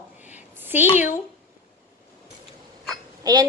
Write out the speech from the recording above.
See you! Ayan.